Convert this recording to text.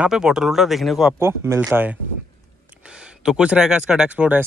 यहाँ पे bottle holder देखने को आपको मिलता है। तो कुछ रहेगा इसका डैशबोर्ड।